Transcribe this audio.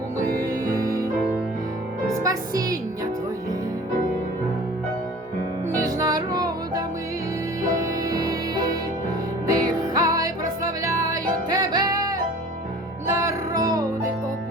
Спасіння Твоє між народами, нехай прославляють Тебе народи.